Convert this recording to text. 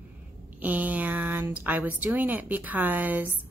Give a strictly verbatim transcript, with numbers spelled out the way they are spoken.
And I was doing it because